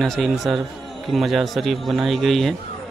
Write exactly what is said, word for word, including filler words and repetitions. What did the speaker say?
सैयद निसार की मज़ार शरीफ बनाई गई है।